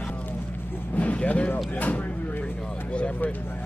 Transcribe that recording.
Together, pretty gnarly. Separate.